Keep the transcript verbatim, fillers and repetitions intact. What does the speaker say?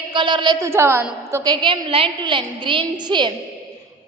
Colour લેતું જવાનું. તો કે કેમ? Line to line green છે.